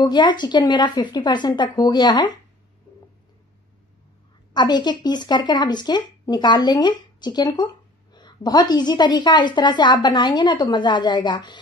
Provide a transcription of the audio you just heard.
हो गया चिकन मेरा 50% तक हो गया है। अब एक एक पीस कर कर हम इसके निकाल लेंगे चिकन को। बहुत इजी तरीका है, इस तरह से आप बनाएंगे ना तो मज़ा आ जाएगा।